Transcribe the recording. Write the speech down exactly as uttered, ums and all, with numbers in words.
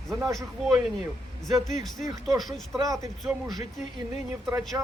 За наших воїнів, за тих всіх, хто щось втратив в цьому житті і нині втрачає.